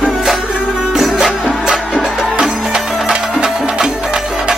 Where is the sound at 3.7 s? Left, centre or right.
Right.